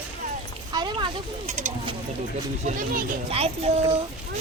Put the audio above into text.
अरे, माझं. चाय पियो.